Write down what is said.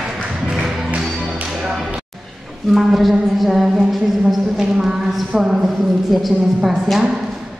Mam wrażenie, że większość z Was tutaj ma swoją definicję, czym jest pasja.